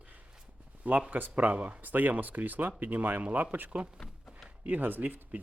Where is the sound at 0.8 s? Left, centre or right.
Right.